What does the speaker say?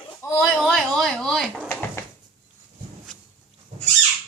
โอ้ยโอ้ยโอ้ยโอ้ย